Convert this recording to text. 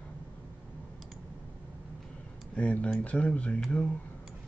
And 9 times, there you go.